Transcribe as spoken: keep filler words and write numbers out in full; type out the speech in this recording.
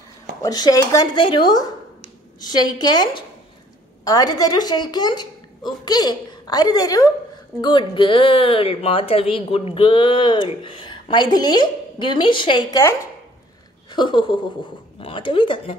ഒരു shake hand തരൂ. Shake hand ആര് തരൂ? Shake hand okay, ആര് തരൂ? Good girl Madhavi, good girl. Mythili, give me shake hand. Madhavi തന്നെ.